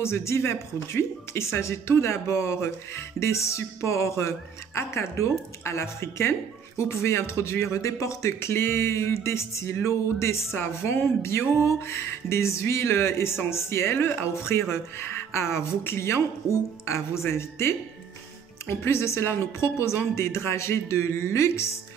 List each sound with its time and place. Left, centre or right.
0.0 s speech: left